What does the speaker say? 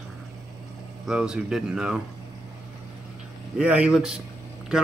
For those who didn't know. Yeah, he looks kind